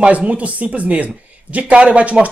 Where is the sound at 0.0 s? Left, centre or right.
Right.